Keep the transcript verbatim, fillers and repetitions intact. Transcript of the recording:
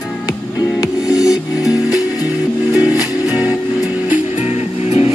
(no speech)